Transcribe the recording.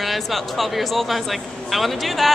When I was about 12 years old, and I was like, I want to do that.